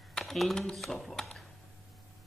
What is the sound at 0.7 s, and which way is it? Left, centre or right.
Speech, centre.